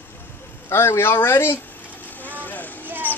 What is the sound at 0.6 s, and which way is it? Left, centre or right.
Speech, left.